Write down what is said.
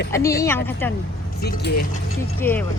อันนี้อิหยังคะเจ้านี่ ซีเก ซีเกบ่